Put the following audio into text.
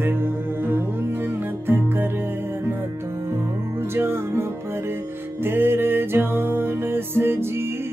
दिल मिन्नत करे ना तू जाना परे, तेरे जाने से जी।